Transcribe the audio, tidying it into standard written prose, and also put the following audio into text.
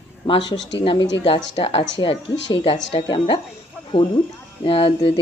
মা ষষ্ঠীর নামে যে গাছটা আছে আর কি, সেই গাছটাকে আমরা হলুদ।